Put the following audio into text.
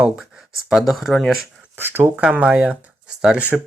Hawk, Spadochroniarz, Pszczółka Maja, Starszy.